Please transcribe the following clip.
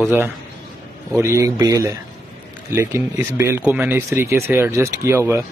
रोज़ा है और ये एक बेल है, लेकिन इस बेल को मैंने इस तरीके से एडजस्ट किया हुआ है।